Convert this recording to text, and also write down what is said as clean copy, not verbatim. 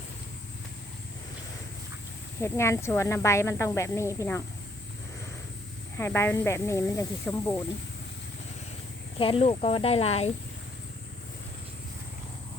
เฮ็ดงานสวนนะใบมันต้องแบบนี้พี่น้อง ให้ใบมันแบบนี้มันจังสิสมบูรณ์ แขนลูกก็ได้หลาย